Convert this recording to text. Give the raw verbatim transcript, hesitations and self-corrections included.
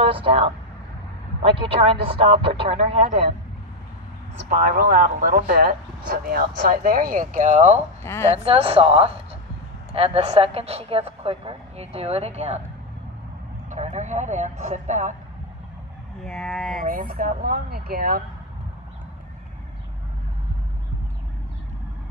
Slows down. Like you're trying to stop her. Turn her head in. Spiral out a little bit. So the outside, there you go. That's then go soft. And the second she gets quicker, you do it again. Turn her head in, sit back. Yes. The reins got long again.